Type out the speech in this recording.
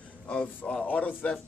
Of auto theft.